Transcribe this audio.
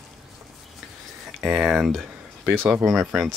And based off what my friend